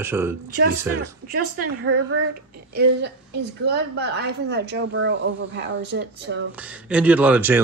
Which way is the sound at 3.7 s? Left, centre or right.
Right.